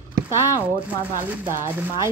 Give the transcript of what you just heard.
Tá ótimo a validade, mas